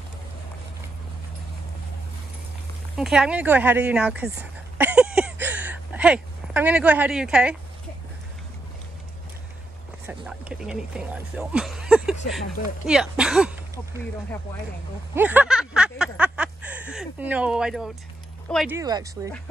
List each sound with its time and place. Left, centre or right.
3.0 s speech: centre
10.0 s speech: centre
12.2 s speech: left
12.8 s speech: centre
15.1 s a sound: centre
18.5 s speech: centre